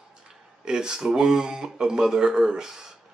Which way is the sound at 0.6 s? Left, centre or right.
Centre.